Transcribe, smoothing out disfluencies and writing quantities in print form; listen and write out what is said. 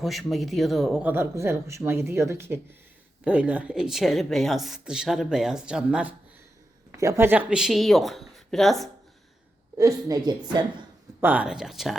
Hoşuma gidiyordu. O kadar güzel hoşuma gidiyordu ki. Böyle içeri beyaz, dışarı beyaz canlar. Yapacak bir şey yok. Biraz üstüne gitsem bağıracak çağıracak.